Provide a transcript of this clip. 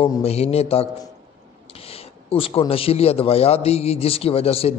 महीने तक उसको नशीली अद्वियात दी गई, जिसकी वजह से।